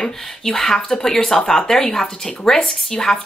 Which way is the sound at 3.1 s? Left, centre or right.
Left.